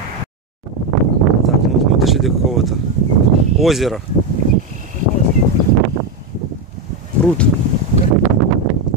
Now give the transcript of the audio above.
Так, ну мы дошли до какого-то озера. Пруд.